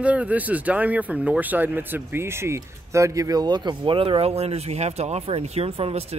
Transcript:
This is Dime here from Northside Mitsubishi. Thought I'd give you a look of what other Outlanders we have to offer, and here in front of us today.